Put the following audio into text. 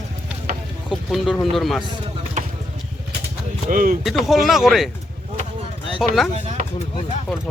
খুব সুন্দৰ সুন্দৰ মাছ। এইটো শ'ল না কৰে? শ'ল না? শ'ল।